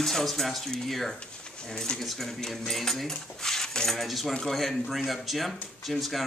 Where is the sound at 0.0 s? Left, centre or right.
Centre.